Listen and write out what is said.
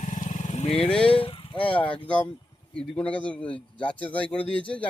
মেরে, হ্যাঁ, একদম ইটগুলোকে তো যাচ্ছে তাই করে দিয়েছে।